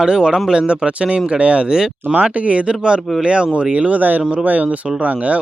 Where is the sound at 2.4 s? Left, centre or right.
Right.